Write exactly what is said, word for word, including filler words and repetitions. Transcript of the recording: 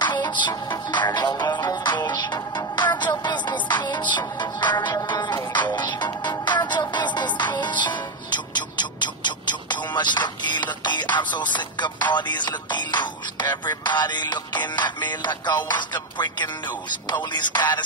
Bitch. Mind your business, bitch. Mind your business, bitch. Mind your business, bitch. Mind your business, bitch. Too, too, too, too, too, too, too much looky, looky. I'm so sick of all these looky loos. Everybody looking at me like I was the breaking news. Police got a